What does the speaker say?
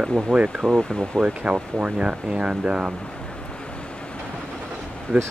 At La Jolla Cove in La Jolla, California, and this